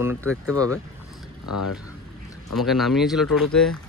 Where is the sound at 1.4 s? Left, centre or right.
Left.